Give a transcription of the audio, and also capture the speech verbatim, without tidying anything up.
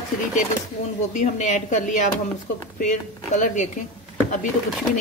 Three table spoon वो भी हमने ऐड कर लिया। अब हम इसको फिर कलर देखें, अभी तो कुछ भी नहीं।